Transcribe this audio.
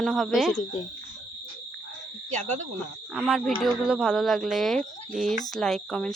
হবে। আমার ভিডিওগুলো ভালো লাগলে please like, comment.